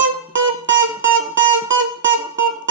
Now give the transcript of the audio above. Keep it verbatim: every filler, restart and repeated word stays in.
(no speech)